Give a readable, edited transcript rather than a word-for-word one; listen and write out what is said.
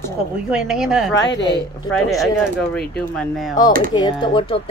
Friday, I gotta go redo my nail. Oh, okay. Yeah.